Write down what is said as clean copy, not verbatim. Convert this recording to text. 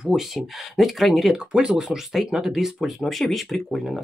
8. Знаете, крайне редко пользовалась, но уже стоит, надо доиспользовать. Но вообще вещь прикольная.